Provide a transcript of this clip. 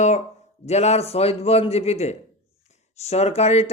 জেলার সৈয়দবন জিপিতে সরকারি।